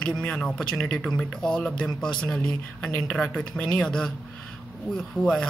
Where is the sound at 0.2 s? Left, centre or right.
Centre.